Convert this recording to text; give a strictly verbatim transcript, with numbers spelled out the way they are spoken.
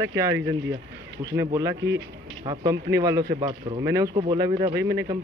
क्या रीज़न दिया? उसने बोला कि आप कंपनी वालों से बात करो। मैंने उसको बोला भी था, भाई मैंने।